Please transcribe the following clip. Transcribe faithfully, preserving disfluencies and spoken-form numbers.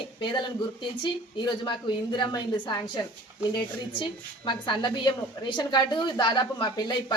పేదలను గుర్తించి ఈరోజు మాకు ఇందిరమ్మ ఇల్లు శాంక్షన్ ఈ లెటర్ ఇచ్చి మాకు సన్న బియ్యము రేషన్ కార్డు దాదాపు మా పెళ్ళై.